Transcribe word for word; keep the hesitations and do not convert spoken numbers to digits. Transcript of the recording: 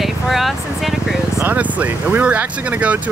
Day for us in Santa Cruz. Honestly, and we were actually gonna go to